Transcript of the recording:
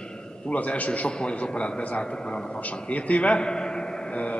Túl az első sokkon, hogy az operát bezártuk, mert annak lassan 2 éve.